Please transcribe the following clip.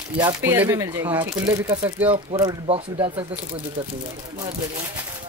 ये आप खुले भी मिल जाएगी। हाँ, खुले भी कर सकते हो, पूरा बॉक्स भी डाल सकते हो, कोई दिक्कत नहीं है। बहुत बढ़िया।